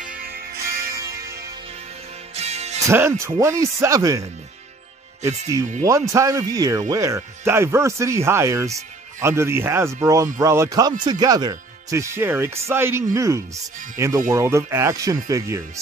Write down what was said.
1027. It's the one time of year where diversity hires under the Hasbro umbrella come together to share exciting news in the world of action figures.